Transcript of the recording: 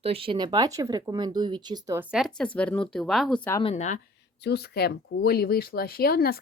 Хто ще не бачив, рекомендую від чистого серця звернути увагу саме на цю схемку. У Олі вийшла ще одна.